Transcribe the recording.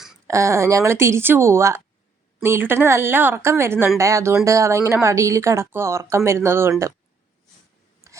ഞങ്ങൾ തിരിച്ചു പോവുക. നീലുട്ടന് നല്ല ഉറക്കം വരുന്നുണ്ട്, അതുകൊണ്ട് അവൻ ഇങ്ങനെ മടിയിൽ കിടക്കുക ഉറക്കം വരുന്നത് കൊണ്ട്.